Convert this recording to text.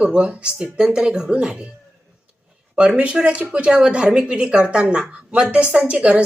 पूर्व स्थित्यंतरे घडून आली. परमेश्वराची पूजा व धार्मिक विधी करताना मध्यस्थांची गरज.